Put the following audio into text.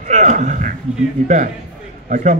You beat me back. I come.